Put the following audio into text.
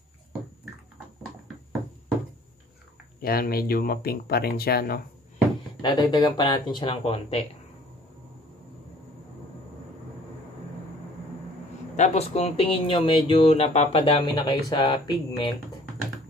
Yan, medyo mapink pa rin siya, no? Dadagdagan pa natin siya ng konti. Tapos kung tingin nyo medyo napapadami na kayo sa pigment,